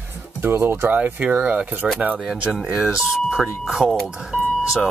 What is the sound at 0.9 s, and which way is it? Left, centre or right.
Speech, right.